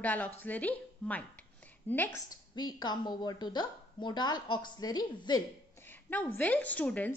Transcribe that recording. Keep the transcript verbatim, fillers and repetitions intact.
Modal auxiliary might. Next, we come over to the modal auxiliary will. Now will, students,